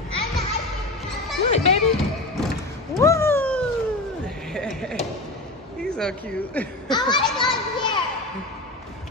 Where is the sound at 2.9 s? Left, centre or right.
Centre.